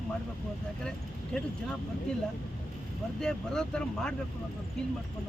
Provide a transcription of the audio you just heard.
ಮಾಡಬೇಕು ಅಂತ. ಯಾಕಂದರೆ ಥಿಯೇಟ್ರಿಗೆ ಜನ ಬರ್ತಿಲ್ಲ, ಬರದೇ ಬರೋ ಥರ ಮಾಡಬೇಕು ಅನ್ನೋದು ಫೀಲ್ ಮಾಡ್ಕೊಂಡು.